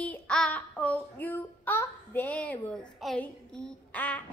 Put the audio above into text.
R O U R. There was A E I.